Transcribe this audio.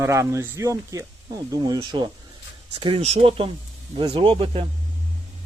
Панорамної зйомки. Ну, думаю, що скріншотом ви зробите.